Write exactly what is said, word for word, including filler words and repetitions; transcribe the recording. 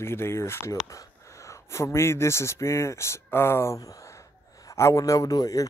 To get their ears clipped. For me, this experience, um, I will never do an ear.